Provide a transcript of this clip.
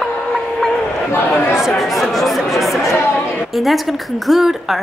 And that's going to conclude our